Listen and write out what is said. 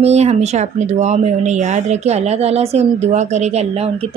में हमेशा अपनी दुआओं में उन्हें याद रखें। अल्लाह ताला से उन दुआ करें कि अल्लाह उनकी।